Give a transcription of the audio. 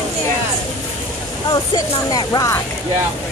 Oh, sitting on that rock. Yeah.